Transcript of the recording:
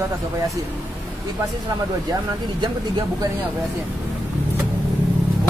Atas Bapak Yasin. Kipasin selama 2 jam, nanti di jam ketiga buka ininya Bapak Yasin.